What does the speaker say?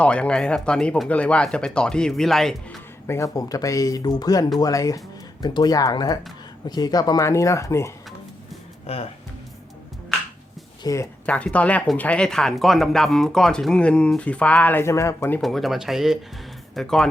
ต่อยังไงนะครับ ตอนนี้ผมก็เลยว่าจะไปต่อที่วิไล นะครับ ผมจะไปดูเพื่อนดูอะไรเป็นตัวอย่างนะฮะโอเคก็ประมาณนี้นะนี่ โอเค จากที่ตอนแรกผมใช้ไอ้ถ่านก้อนดำๆก้อนสีน้ำเงินสีฟ้าอะไรใช่ไหมครับวันนี้ผมก็จะมาใช้ ก้อน